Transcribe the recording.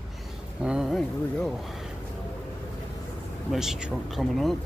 All right, here we go. Nice trunk coming up.